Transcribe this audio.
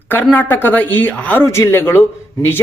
ಕರ್ನಾಟಕದ ಈ 6 ಜಿಲ್ಲೆಗಳು ನಿಜ.